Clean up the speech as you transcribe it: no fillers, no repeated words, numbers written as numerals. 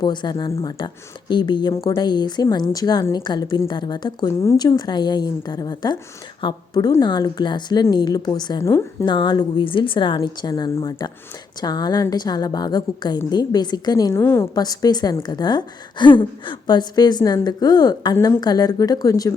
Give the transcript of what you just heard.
పోసాను అనమాట. ఈ బియ్యం కూడా వేసి మంచిగా అన్నీ కలిపిన తర్వాత కొంచెం ఫ్రై అయిన తర్వాత అప్పుడు 4 గ్లాసుల నీళ్లు పోసాను. 4 విజిల్స్ రానిచ్చాను అనమాట. చాలా అంటే చాలా బాగా కుక్ అయింది. బేసిక్గా నేను పసుపు వేసాను కదా, పసుపు వేసినందుకు అన్నం కలర్ కూడా కొంచెం.